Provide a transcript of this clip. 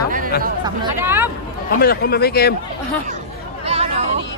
สำเร็จ เขาไม่เกม